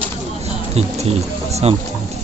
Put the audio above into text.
2.1、3.1。